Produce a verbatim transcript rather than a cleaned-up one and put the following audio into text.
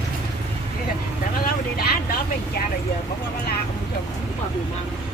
Tại nó đi đá đó mấy cha rồi giờ bỏ qua ba la ông chồng cũng mà buồn mà.